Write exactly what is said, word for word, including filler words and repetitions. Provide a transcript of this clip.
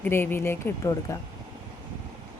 ഗ്രേവിയിലേക്ക് ഇട്ട് കൊടുക്കാം.